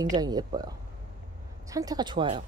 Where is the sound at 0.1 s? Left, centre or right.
Centre.